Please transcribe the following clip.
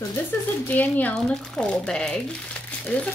So this is a Danielle Nicole bag. It is a